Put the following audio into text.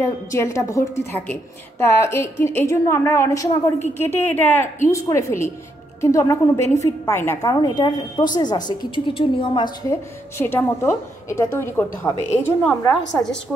জেলটা ভর্তি থাকে। তা এই জন্য আমরা অনেক সময় করি কি, কেটে এটা ইউজ করে ফেলি, কিন্তু আমরা কোনো বেনিফিট পাই না, কারণ এটার প্রসেস আছে, কিছু কিছু নিয়ম আছে, সেটা মতো এটা তৈরি করতে হবে। এই জন্য আমরা সাজেস্ট।